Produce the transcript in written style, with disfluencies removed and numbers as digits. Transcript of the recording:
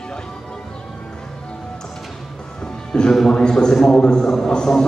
Je demande expressément au dossard 300.